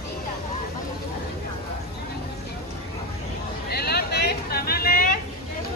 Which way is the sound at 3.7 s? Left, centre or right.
Left.